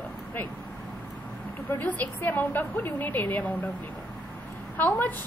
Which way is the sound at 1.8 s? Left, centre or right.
Left.